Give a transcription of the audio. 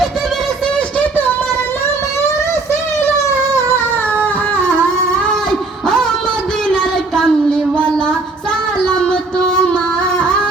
পৃথিবীর সৃষ্টি তোমার নামের ওসিলায়। ও মদিনার কামলিওয়ালা, সালাম তোমায়।